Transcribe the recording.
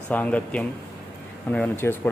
సాంగత్యం మనం ఏమైనా చేసుకోవడానికి.